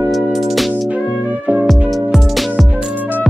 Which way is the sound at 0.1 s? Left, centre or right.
Centre.